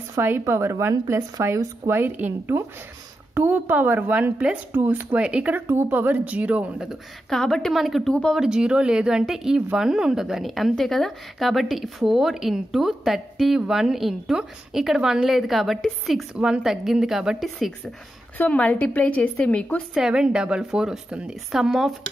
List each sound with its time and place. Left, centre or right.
0.2 s a woman's voice: right; by 5.6 s centre
5.7 s a woman's voice: right
7.2 s a woman's voice: centre
8.1 s speech: centre
8.4 s a woman's voice: centre
16.3 s a woman's voice: centre
18.4 s a woman's voice: left
19.9 s a woman's voice: centre